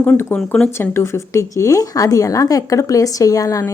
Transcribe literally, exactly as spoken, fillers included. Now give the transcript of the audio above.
అనుకుంటూ కొనుక్కొని వచ్చాను టూ ఫిఫ్టీకి. అది ఎలాగ ఎక్కడ ప్లేస్ చేయాలనే.